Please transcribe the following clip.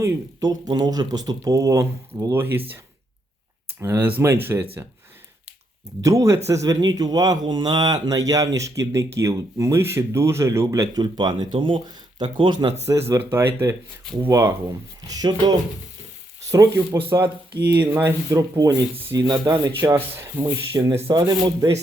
І то воно вже поступово вологість зменшується. Друге, це зверніть увагу на наявність шкідників. Миші дуже люблять тюльпани, тому також на це звертайте увагу. Щодо сроків посадки на гідропоніці, на даний час ми ще не садимо. Десь.